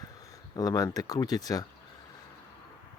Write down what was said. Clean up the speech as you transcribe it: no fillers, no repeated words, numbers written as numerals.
Елементи крутяться.